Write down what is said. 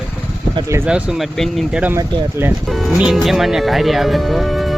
એટલે જાઉં છું મારી બેનની તેડવા માટે. એટલે મીન મહેમાનને હારે આવે તો.